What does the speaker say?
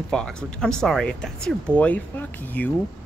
Fox, which I'm sorry, if that's your boy, fuck you.